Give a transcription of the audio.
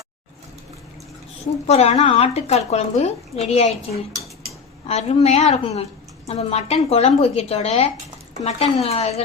சூப்பரான ஆட்டுக்கால் குழம்பு ரெடி ஆயிடுச்சுங்க. அருமையாக இருக்குங்க. நம்ம மட்டன் குழம்பு வைக்கிறதோட மட்டன்.